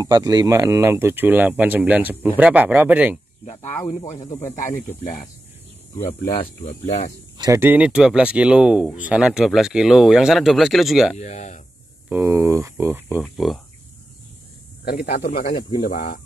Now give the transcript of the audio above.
4, 5, 6, 7, 8, 9, 10. Berapa? Berapa bedeng? Enggak tahu, ini pokoknya satu peta ini 12. 12, 12. Jadi ini 12 kilo, sana 12 kilo, yang sana 12 kilo juga? Iya. Puh, puh, puh, puh. Kan kita atur makannya begini, Pak.